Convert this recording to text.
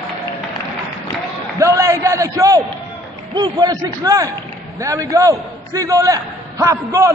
Don't let him get the choke. Move for the 6-9. There we go. Single left. Half guard.